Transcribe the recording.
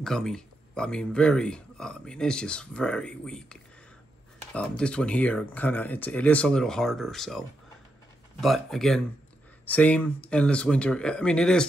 Gummy. I mean, very, I mean, it's just very weak. This one here, kind of, it is a little harder. So, but again, same Endless Winter. I mean, it is.